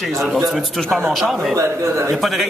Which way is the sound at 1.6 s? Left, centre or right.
Right.